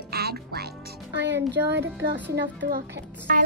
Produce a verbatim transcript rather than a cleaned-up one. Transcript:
And white. I enjoyed blasting off the rockets. I